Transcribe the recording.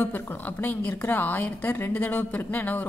பெருக்கணும். அப்படின்னா இங்கே இருக்கிற 1000 ரெண்டு தடவை பெருக்கினா என்ன வரும்?